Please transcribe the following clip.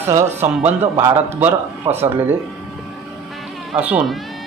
सह संबंध भारतभर पसरलेले असून.